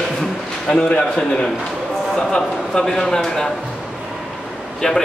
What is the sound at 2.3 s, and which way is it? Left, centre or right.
Speech, centre.